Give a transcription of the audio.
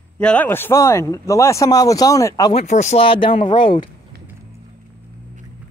Yeah, that was fun. The last time I was on it, I went for a slide down the road.